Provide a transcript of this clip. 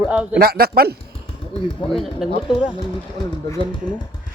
Na dakpan. Nagmotor ra. Dagan ko no.